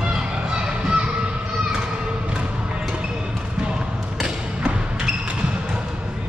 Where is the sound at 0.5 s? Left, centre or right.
Right.